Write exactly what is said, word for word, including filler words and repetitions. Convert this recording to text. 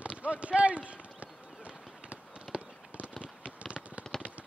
No change.